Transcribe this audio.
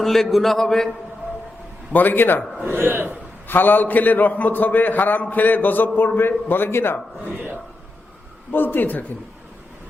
শুনলে গুনাহ হবে, বলে কি না? হালাল খেলে রহমত হবে, হারাম খেলে গজব পড়বে, বলে কি না? বলতেই থাকেন।